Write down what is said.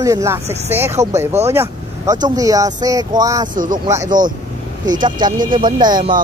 Liền lạc sạch sẽ không bể vỡ nhá. Nói chung thì xe qua sử dụng lại rồi thì chắc chắn những cái vấn đề mà.